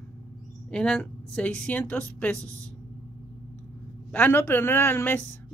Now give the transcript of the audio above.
Eran 600 pesos. Ah, no, pero no era al mes.